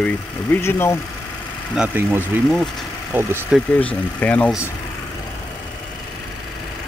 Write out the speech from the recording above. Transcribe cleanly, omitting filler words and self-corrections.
Original, nothing was removed, all the stickers and panels.